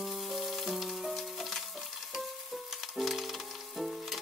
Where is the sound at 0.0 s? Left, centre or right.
Centre.